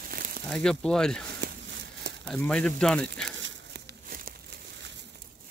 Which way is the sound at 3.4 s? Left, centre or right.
Right.